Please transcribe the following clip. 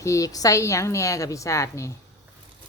ฉีกใส่อิหยังแหน่กับพี่ชาตินี่